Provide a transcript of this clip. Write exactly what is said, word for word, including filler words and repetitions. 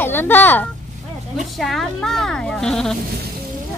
Lên ta. Sáng mà.